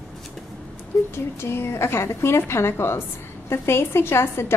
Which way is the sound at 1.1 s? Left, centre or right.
Left.